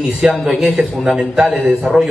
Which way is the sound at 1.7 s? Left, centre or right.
Centre.